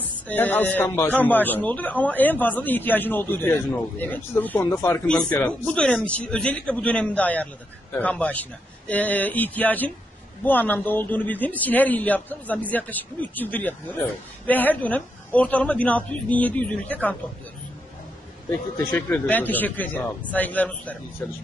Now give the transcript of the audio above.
En az kan bağışının olduğu ama en fazla da ihtiyacın olduğu dönem. İhtiyacın olduğu. Evet. Siz de bu konuda farkındalık yaratmışsınız. Bu dönem için, özellikle bu döneminde ayarladık kan bağışını. İhtiyacın bu anlamda olduğunu bildiğimiz için her yıl yaptığımızdan biz yaklaşık 3 yıldır yapıyoruz. Evet. Ve her dönem ortalama 1600-1700 ünite kan topluyoruz. Peki, teşekkür ederiz hocam. Ben teşekkür ederim. Sağ olun. Saygılarımı sunarım. İyi çalışmalar.